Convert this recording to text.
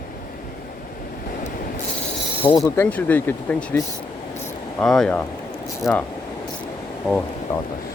더워서 땡칠이 돼 있겠지, 땡칠이. 아, 야. 야. 나왔다.